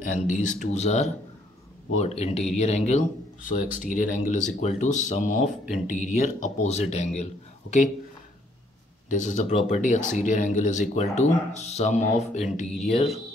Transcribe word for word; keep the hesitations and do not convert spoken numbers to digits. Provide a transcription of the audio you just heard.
And these two are what? Interior angle. So exterior angle is equal to sum of interior opposite angle. Okay, this is the property, exterior angle is equal to sum of interior.